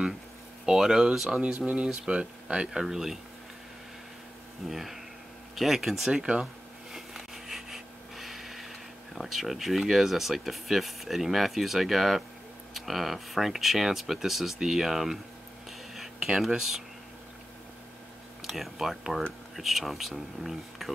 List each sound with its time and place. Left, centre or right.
0.7 s speech: centre
1.3 s speech: centre
2.7 s speech: centre
4.6 s speech: centre
6.4 s a sound: centre
12.7 s speech: centre
15.9 s a sound: centre
18.4 s speech: centre